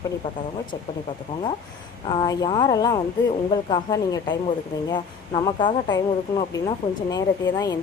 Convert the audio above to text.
பண்ணி பார்க்காதவங்க செக் பண்ணி பார்த்துக்கோங்க. யாரெல்லாம் வந்து உங்களுக்காக நீங்கள் டைம் ஒதுக்குவீங்க? நமக்காக டைம் ஒதுக்கணும் அப்படின்னா கொஞ்சம் நேரத்தையே தான்.